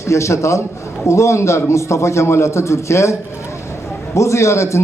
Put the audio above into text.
Yaşatan Ulu Önder Mustafa Kemal Atatürk'e bu ziyaretin.